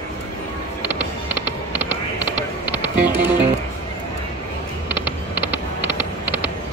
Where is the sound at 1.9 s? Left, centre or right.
Centre.